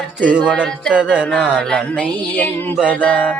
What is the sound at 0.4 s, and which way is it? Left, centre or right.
Music, centre.